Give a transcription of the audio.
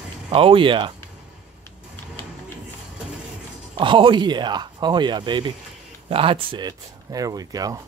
Oh yeah. Oh yeah. Oh yeah, baby. That's it. There we go.